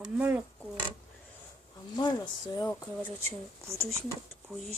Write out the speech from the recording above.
안 말랐어요. 그래가지고 지금 묻으신 것도 보이시죠?